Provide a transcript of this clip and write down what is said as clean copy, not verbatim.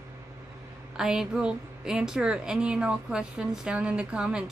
I will answer any and all questions down in the comments.